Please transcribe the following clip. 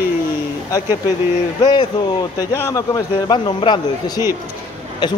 Hay que pedir vez o te llama, como es, van nombrando. Dice, sí, es un